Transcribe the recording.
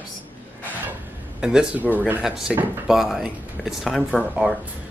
And this is where we're gonna have to say goodbye. It's time for our